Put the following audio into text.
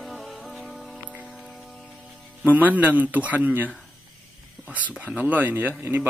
Memandang Tuhannya. Wah, subhanallah ini ya. Ini.